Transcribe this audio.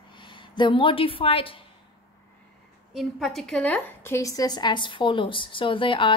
The modified in particular cases as follows. So there are